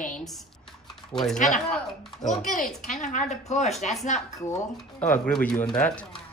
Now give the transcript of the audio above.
James. Why is that? Hard. Look at it, it's kind of hard to push. That's not cool. Oh, I agree with you on that.